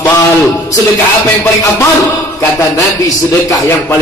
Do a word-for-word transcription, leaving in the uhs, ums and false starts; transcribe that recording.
Afdal? Sedekah apa yang paling afdal? Kata Nabi, sedekah yang paling